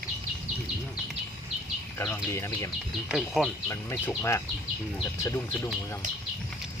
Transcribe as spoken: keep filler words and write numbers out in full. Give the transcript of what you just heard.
กำลังดีนะพี่เกม เข้มข้น มันไม่สุกมาก อืม แบบสะดุ้งสะดุ้งคุณผู้ชม